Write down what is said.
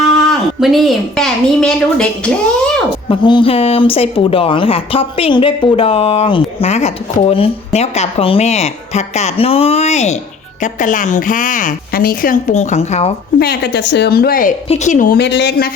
งมื้อนี้แม่มีเมนูเด็ดอีกแล้วบักฮุงเฮิมใส่ปูดองนะคะท็อปปิ้งด้วยปูดองมาค่ะทุกคน แนวกลับของแม่ผักกาดน้อย กับกะหล่ำค่ะ อันนี้เครื่องปรุงของเขา แม่ก็จะเสริมด้วยพริกขี้หนูเม็ดเล็กนะ